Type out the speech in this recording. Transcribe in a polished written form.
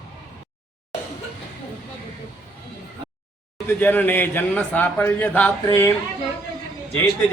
జననే జన్మ సాఫల్యధాత్రే జయతి.